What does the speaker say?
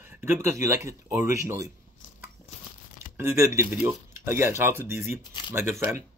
It's good because you liked it originally. This is gonna be the video. Again, shout out to Deezy, my good friend.